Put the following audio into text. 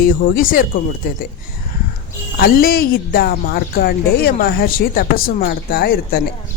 ಹೋಗಿ ಸೇರ್ಕೊಂಡ್ಬಿಡ್ತೈತೆ. ಅಲ್ಲೇ ಇದ್ದ ಮಾರ್ಕಾಂಡೇಯ ಮಹರ್ಷಿ ತಪಸ್ಸು ಮಾಡ್ತಾ ಇರ್ತಾನೆ.